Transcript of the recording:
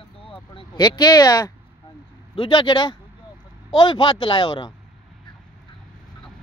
اک ایہہ ہے، دوجا کیہڑا؟ اوہ وی پھت لایا ہوراں۔